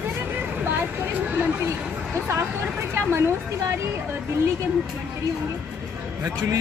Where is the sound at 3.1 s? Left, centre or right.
Right.